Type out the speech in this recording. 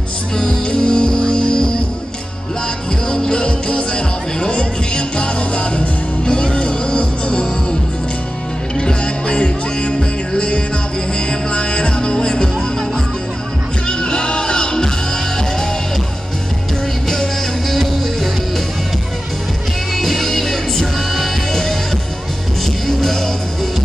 Smooth, like young love buzzing off an old can bottle by the moon. Blackberry jam finger licking off your hand, flying out the window. Good Lord Almighty, girl, you go damn good. Ain't even trying, 'cause you know.